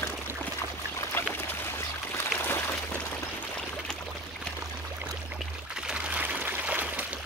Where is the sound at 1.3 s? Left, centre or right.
Left.